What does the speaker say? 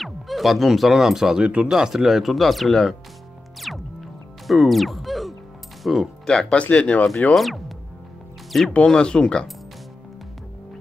По двум сторонам сразу. И туда стреляю, и туда стреляю. Пух. Пух. Так, последнего бьем. И полная сумка.